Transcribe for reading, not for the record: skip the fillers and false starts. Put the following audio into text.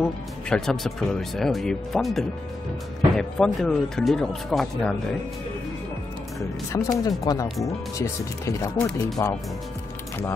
별첨 스프도 있어요. 이 펀드, 네, 펀드 들 일은 없을 것 같긴 한데 그 삼성증권하고 GS리테일하고 네이버하고 아마.